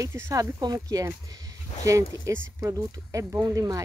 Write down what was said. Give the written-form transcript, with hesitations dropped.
Sabe como que é. Gente, esse produto é bom demais.